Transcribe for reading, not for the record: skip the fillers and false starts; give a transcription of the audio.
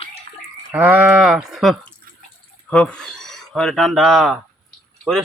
হ্যাঁ, আরে ঠান্ডা। ওরে।